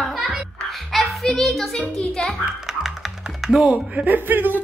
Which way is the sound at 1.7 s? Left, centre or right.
Centre.